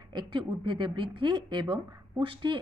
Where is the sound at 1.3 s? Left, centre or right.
Right.